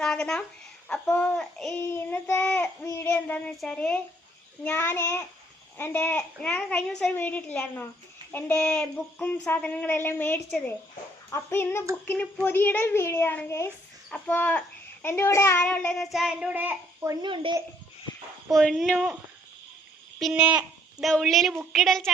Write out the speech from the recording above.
സ്വാഗതം. അപ്പോൾ ഈ ഇന്നത്തെ വീഡിയോ എന്താണെന്ന് വെച്ചാൽ, ഞാൻ കഴിഞ്ഞ ദിവസം ഒരു വീഡിയോ ഇട്ടില്ലായിരുന്നോ, എന്റെ ബുക്കും സാധനങ്ങളെല്ലാം മേടിച്ചത്. അപ്പോൾ ഇന്ന് ബുക്കിന് പൊതിയിടൽ വീഡിയോ ആണ് ഗൈസ്. അപ്പോൾ എന്റെ കൂടെ ആരാ ഉള്ളതെന്ന് വെച്ചാൽ എന്റെ കൂടെ പൊന്നുണ്ട്. പൊന്നു പിന്നെ ഉള്ളിൽ ബുക്കിടൽ.